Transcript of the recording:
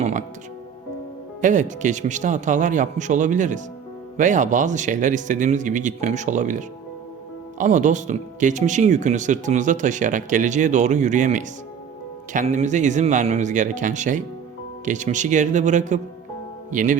Olmamaktır. Evet, geçmişte hatalar yapmış olabiliriz veya bazı şeyler istediğimiz gibi gitmemiş olabilir. Ama dostum, geçmişin yükünü sırtımızda taşıyarak geleceğe doğru yürüyemeyiz. Kendimize izin vermemiz gereken şey, geçmişi geride bırakıp yeni